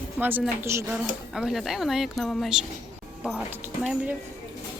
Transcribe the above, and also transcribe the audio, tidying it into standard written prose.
В магазинах дуже дорого. А виглядає вона як нова майже. Багато тут меблів.